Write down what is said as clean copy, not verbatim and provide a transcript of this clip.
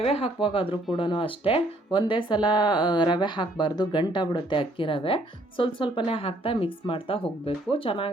ರವೆ ಹಾಕುವಾಗಾದರೂ ಕೂಡ ಅಷ್ಟೇ, ಒಂದೇ ಸಲ ರವೆ ಹಾಕಬಾರ್ದು, ಗಂಟಾಗ್ಬಿಡುತ್ತೆ ಅಕ್ಕಿ ರವೆ. ಸ್ವಲ್ಪ ಸ್ವಲ್ಪನೇ ಹಾಕ್ತಾ ಮಿಕ್ಸ್ ಮಾಡ್ತಾ ಹೋಗಬೇಕು. ಚೆನ್ನಾಗಿ.